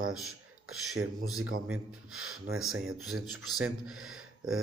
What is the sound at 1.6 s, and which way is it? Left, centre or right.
Speech, centre.